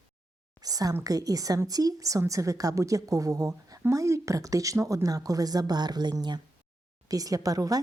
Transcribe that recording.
Самки і самці сонцевика будякового мають практично однакове забарвлення. Після парування